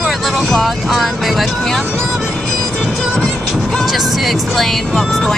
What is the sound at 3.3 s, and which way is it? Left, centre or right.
A woman's voice, centre.